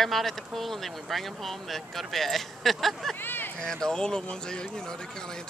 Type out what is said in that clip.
Them out at the pool and then we bring them home to go to bed. And the older ones, they kind of.